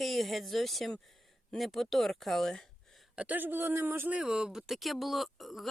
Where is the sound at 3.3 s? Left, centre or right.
Right.